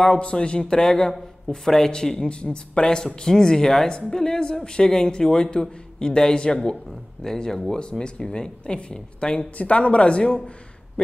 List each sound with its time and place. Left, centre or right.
0.0 s a woman's voice: left